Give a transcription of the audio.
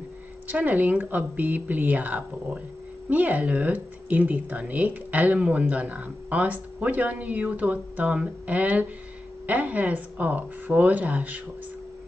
Channeling a Bibliából. Mielőtt indítanék, elmondanám azt, hogyan jutottam el ehhez a forráshoz.